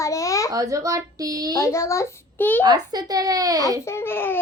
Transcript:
অজগরটি অজগরটি আসছে তেরে। আসছে।